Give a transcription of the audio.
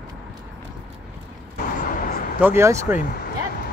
Doggy ice cream. Yep.